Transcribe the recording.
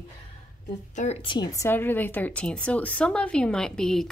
The 13th, Saturday the 13th. So some of you might be